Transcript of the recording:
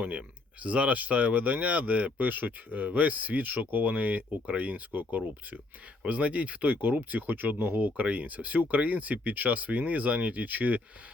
Зараз читаю видання, де пишуть: "Весь світ шокований українською корупцією". Ви знайдіть в той корупції хоч одного українця. Всі українці під час війни зайняті чи